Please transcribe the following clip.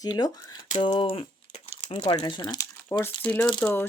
ছিল, তো করে না শোনা কোর্স ছিল, তো।